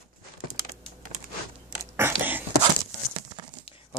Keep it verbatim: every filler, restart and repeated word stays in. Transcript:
Amen.